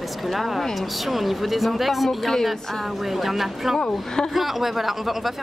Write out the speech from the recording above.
Parce que là, attention, au niveau des index, il y en a, ah ouais, il y en a plein. Wow. Plein. Ouais, voilà, on va faire.